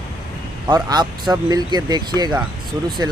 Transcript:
और आप सब मिल के देखिएगा शुरू से।